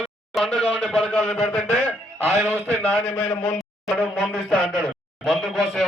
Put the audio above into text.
అండగా ఉండే పథకాలను పెడుతుంటే ఆయన వస్తే నాణ్యమైన మందు ఇస్తా అంటాడు. మందు కోసం.